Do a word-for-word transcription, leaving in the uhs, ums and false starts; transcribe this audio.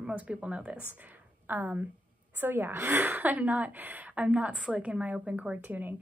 Most people know this. Um, so yeah, I'm not, I'm not slick in my open chord tuning.